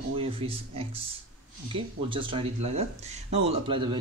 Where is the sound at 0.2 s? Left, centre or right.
Centre.